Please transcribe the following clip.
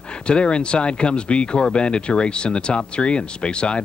To their inside comes B Core Bandit to race in the top three, and Speyside.